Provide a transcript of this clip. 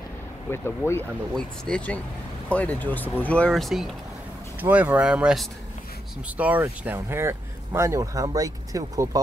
With the white and the white stitching, height adjustable driver seat, driver armrest, some storage down here, manual handbrake, two cup.